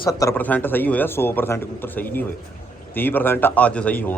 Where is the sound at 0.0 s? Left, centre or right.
Centre.